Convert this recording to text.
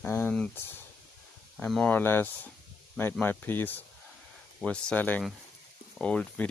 And I more or less made my peace with selling old